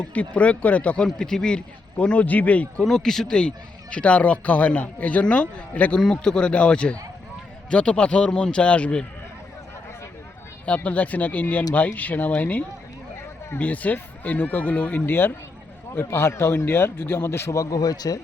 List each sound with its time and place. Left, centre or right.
0.0 s a man's voice: centre
2.8 s a man's voice: centre
10.8 s a man's voice: left